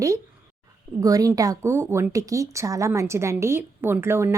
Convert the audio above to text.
గోరింటాకు ఒంటికి చాలా మంచిదండి. ఒంట్లో ఉన్న